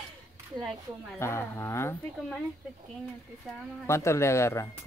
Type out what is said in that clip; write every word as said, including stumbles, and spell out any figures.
La comalada. Ajá. Este comal es pequeño, que estábamos ¿Cuánto le agarra?